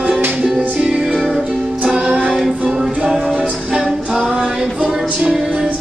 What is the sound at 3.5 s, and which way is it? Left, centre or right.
Music, centre.